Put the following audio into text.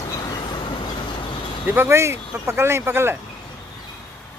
दीपक भाई पकड़ नहीं, पकड़ ले।